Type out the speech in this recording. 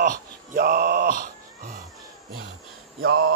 야, 야.